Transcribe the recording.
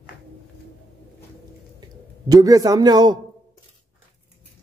जो भी है सामने आओ।